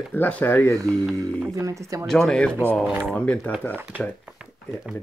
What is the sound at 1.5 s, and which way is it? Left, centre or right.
Speech, right.